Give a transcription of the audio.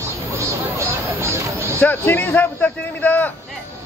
자, 팀 인사 부탁드립니다.